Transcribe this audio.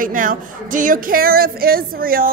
Now, do you care if Israel